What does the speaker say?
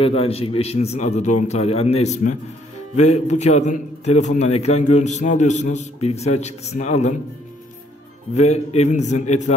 Da aynı şekilde eşinizin adı, doğum tarihi, anne ismi ve bu kağıdın telefondan ekran görüntüsünü alıyorsunuz. Bilgisayar çıktısını alın ve evinizin etrafı.